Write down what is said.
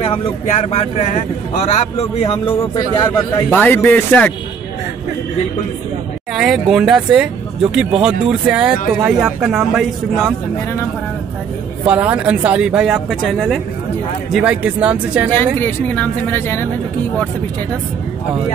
हम लोग प्यार बांट रहे हैं और आप लोग भी हम लोगों पे प्यार बरसाइए भाई बेशक। बिल्कुल। आए हैं गोंडा से, जो कि बहुत दूर से आए हैं। तो भाई आपका नाम, भाई शुभ नाम? मेरा नाम फरहान अंसारी। फरहान अंसारी। भाई आपका चैनल है? जी भाई किस नाम से चैनल है? क्रिएशन के नाम से मेरा चैनल है, जो कि व्हाट्सएप स्टेटस।